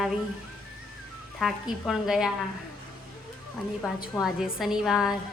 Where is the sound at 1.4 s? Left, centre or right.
Centre.